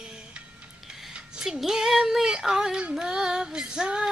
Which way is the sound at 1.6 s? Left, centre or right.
Centre.